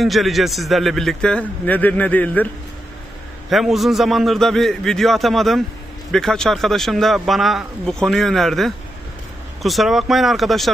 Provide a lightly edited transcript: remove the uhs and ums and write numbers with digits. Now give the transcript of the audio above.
İnceleyeceğiz sizlerle birlikte. Nedir ne değildir. Hem uzun zamandır da bir video atamadım. Birkaç arkadaşım da bana bu konuyu önerdi. Kusura bakmayın arkadaşlar.